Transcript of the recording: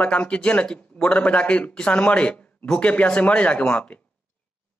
काम कीजिए ना कि बॉर्डर पर जाके किसान मरे, भूखे प्यासे मरे जाके वहां पे।